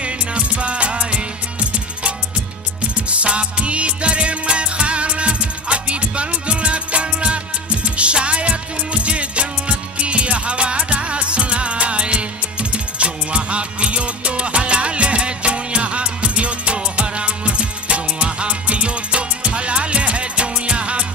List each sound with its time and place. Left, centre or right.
0.0 s music: right